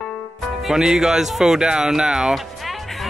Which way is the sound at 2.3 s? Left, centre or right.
Centre.